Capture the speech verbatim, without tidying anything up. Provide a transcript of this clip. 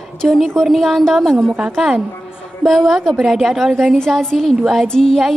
Joni Kurnianto mengemukakan bahwa keberadaan organisasi Lindu Aji yaitu